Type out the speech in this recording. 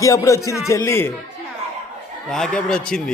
ఎప్పుడు వచ్చింది చెల్లి? రాఖీ ఎప్పుడు వచ్చింది?